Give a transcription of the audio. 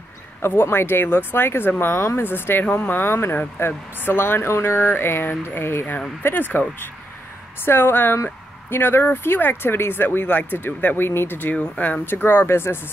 of what my day looks like as a mom, as a stay-at-home mom and a salon owner and a fitness coach. So, you know, there are a few activities that we like to do, that we need to do to grow our business.